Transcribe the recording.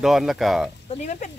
ດອນ ແລ້ວກໍ ຕົວນີ້ມັນເປັນດ